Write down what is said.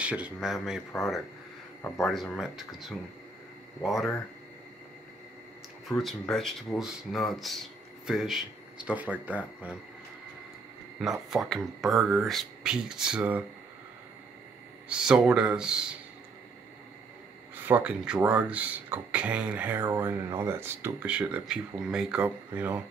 Shit is man-made product. Our bodies are meant to consume water, fruits and vegetables, nuts, fish, stuff like that, man. Not fucking burgers, pizza, sodas, fucking drugs, cocaine, heroin, and all that stupid shit that people make up, you know.